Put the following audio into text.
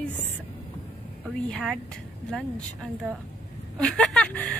We had lunch and the.